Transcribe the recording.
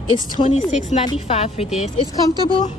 It's $26.95 for this. It's comfortable.